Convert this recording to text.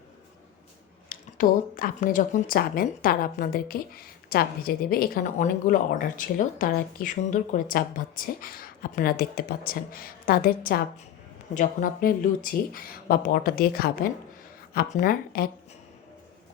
তো আপনি যখন চাবেন তারা আপনাদেরকে চাপ ভেজে দেবে। এখানে অনেকগুলো অর্ডার ছিল, তারা কি সুন্দর করে চাপ ভাজছে আপনারা দেখতে পাচ্ছেন। তাদের চাপ যখন আপনি লুচি বা পরোটা দিয়ে খাবেন, আপনার এক।